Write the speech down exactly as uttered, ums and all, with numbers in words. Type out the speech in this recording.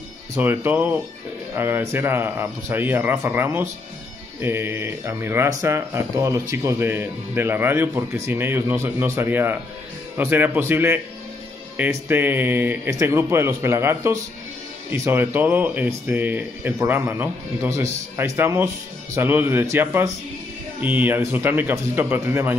Sobre todo eh, agradecer a, a, pues ahí a Rafa Ramos, eh, a mi raza, a todos los chicos de, de la radio, porque sin ellos no, no estaría, no sería posible este, este grupo de los Pelagatos y sobre todo este, el programa, ¿no? Entonces ahí estamos, saludos desde Chiapas y a disfrutar mi cafecito a partir de mañana.